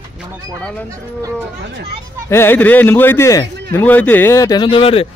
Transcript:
ನಮಗೆ ಕೊಡಲ್ಲಂತ್ರಿ ಇವರು. ಏ ಐತ್ರಿ, ನಿಮಗೂ ಐತಿ, ನಿಮಗೂ ಐತಿ. ಏ ಟೆನ್ಷನ್ ತಗೋಬೇಡ್ರಿ.